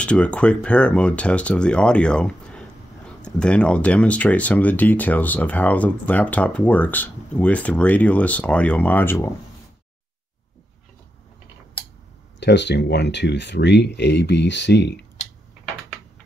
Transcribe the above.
Do a quick parrot mode test of the audio, then I'll demonstrate some of the details of how the laptop works with the Radiolus audio module. Testing 1, 2, 3, ABC.